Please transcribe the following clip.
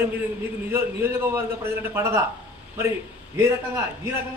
మీకు నియోజకవర్గ ప్రజలంటే పడదా? మరి ఏ రకంగా ఈ రకంగా?